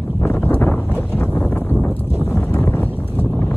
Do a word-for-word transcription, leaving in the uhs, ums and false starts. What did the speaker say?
(no speech)